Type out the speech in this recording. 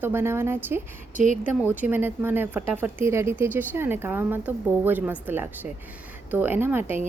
બનાવવાના છે, જે એકદમ ઓછી મહેનતમાં અને ફટાફટથી રેડી થઈ જશે અને ખાવામાં તો બહુ જ મસ્ત લાગશે. તો એના માટે અહીંયા